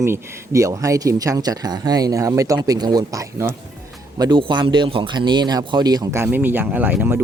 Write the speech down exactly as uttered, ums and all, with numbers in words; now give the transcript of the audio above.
มีเดี๋ยวให้ทีมช่างจัดหาให้นะครับ ไม่ต้องเป็นกังวลไปเนาะ มาดูความเดิมของคันนี้นะครับ ข้อดีของการไม่มียางอะไหล่นะมาดู